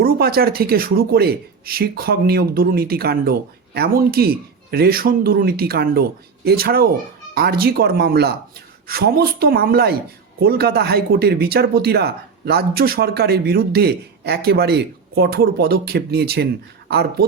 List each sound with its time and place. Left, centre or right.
0.0 s speech: right